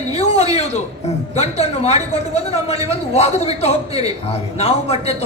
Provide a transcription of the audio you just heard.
ನೀವು ಒಗೆಯುವುದು, ಗಂಟನ್ನು ಮಾಡಿಕೊಂಡು ಬಂದು ನಮ್ಮಲ್ಲಿ ಬಂದು ಒಗೆದು ಬಿಟ್ಟು ಹೋಗ್ತೀರಿ. ಹಾಗೆ. ನಾವು ಬಟ್ಟೆ.